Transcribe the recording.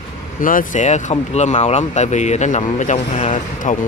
Nó sẽ không được lên màu lắm tại vì nó nằm ở trong thùng.